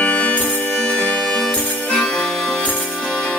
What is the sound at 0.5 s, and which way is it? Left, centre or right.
Music, left.